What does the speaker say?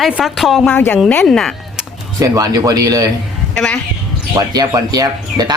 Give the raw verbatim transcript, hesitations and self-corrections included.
ได้ฟักทองมาอย่างแน่นน่ะ เส้นหวานอยู่พอดีเลย ใช่ไหม หวานเจี๊ยบหวานเจี๊ยบเดี๋ยว